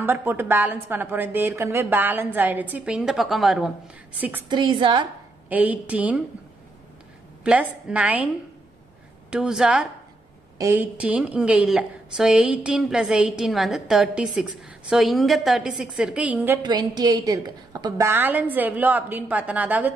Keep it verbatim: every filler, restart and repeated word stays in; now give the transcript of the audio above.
Number போட்டு balance பண்ண போறோம். இது ஏற்கனவே பேலன்ஸ் ஆயிடுச்சு. இப்போ இந்த பக்கம் வருவோம். Six threes are eighteen plus nine twos are eighteen. இங்கே இல்லை. So eighteen plus eighteen வந்து thirty six. So இங்கே தேர்ட்டி சிக்ஸ் இருக்கு, இங்கே டுவெண்ட்டி எயிட் இருக்கு. அப்போ பேலன்ஸ் எவ்வளோ அப்படின்னு பார்த்தோன்னா, அதாவது.